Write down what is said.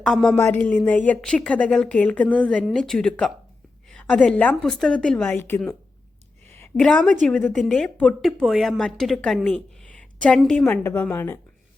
അമ്മമാരിൽ നിന്ന് യക്ഷിക്കഥകൾ കേൾക്കുന്നത് തന്നെ ചുരുക്കം. അതെല്ലാം പുസ്തകത്തിൽ വായിക്കുന്നു. ഗ്രാമജീവിതത്തിന്റെ പൊട്ടിപ്പോയ മറ്റൊരു കണ്ണി ചണ്ഡി മണ്ഡപമാണ്.